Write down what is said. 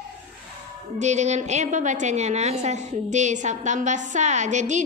D dengan E apa bacanya, Nak? D tambah sa. Jadi